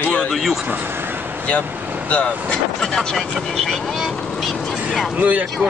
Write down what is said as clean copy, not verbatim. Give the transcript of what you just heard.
Городу Юхнов. Я, да. Продолжайте движение 50. Ну, я.